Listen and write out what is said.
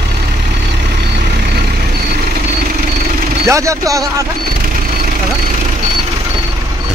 যা যা একটু আগা আগা আগা।